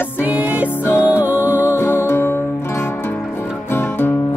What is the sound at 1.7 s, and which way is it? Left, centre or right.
Music, left.